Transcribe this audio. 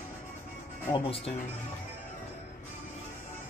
Almost there.